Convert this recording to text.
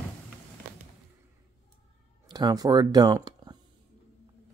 Time for a dump.